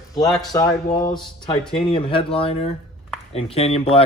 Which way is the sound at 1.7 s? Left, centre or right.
Centre.